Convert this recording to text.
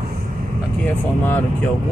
Aqui reformaram aqui alguns.